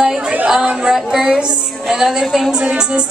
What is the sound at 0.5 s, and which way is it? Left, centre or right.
Speech, centre.